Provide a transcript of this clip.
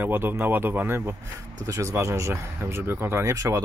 naładowany, bo to też jest ważne, żeby kontra nie przeładować.